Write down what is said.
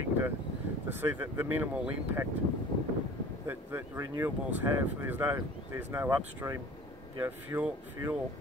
To see the minimal impact that renewables have. There's no upstream, you know, fuel.